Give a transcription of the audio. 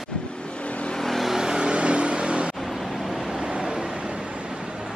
(no speech)